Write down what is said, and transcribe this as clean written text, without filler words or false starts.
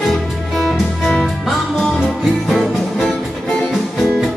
My Mona Lisa.